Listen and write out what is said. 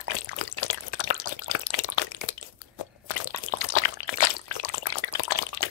(no speech)